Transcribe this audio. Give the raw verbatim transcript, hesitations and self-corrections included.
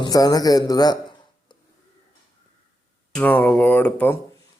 സംസ്ഥാന കേന്ദ്ര ോടൊപ്പം.